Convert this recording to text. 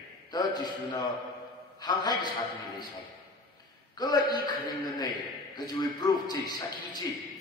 da Jishuna hānghai kasā tui leisai. Kala i kharingnana kajiwui proof chi, sākhi chi,